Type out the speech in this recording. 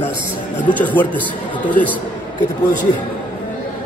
Las luchas fuertes. Entonces, ¿qué te puedo decir?